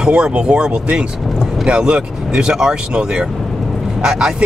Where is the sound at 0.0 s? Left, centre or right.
Right.